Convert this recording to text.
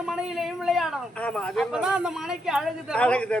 மனையிலையும் விளையாடணும். ஆமா, அது அப்பதான் அந்த மனைக்கு அழகு தரும். அழகு.